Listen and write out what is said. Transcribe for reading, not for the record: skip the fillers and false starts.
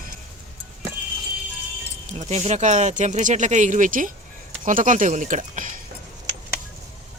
తెంపిన చెట్లకే ఎగిరి పెట్టి కొంత కొంత ఉంది ఇక్కడ.